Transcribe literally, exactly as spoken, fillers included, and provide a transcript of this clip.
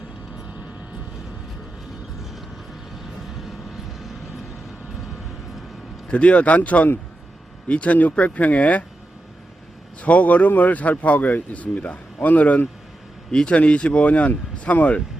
드디어 단촌 이천육백 평의 소거름을 살포하고 있습니다. 오늘은 이천이십오 년 삼월.